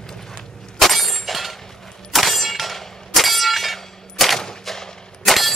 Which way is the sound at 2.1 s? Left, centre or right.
Centre.